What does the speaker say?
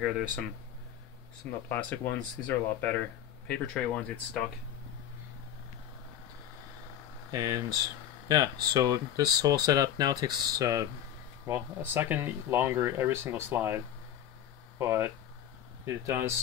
Here there's some of the plastic ones. These are a lot better. Papertrey ones get stuck. And yeah, so this whole setup now takes well, a second longer every single slide, but it does